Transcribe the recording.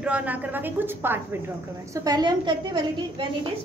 Draw ना करवा के कुछ पार्ट विड्रॉ करवाएं। सो पहले हम करते हैं when it is.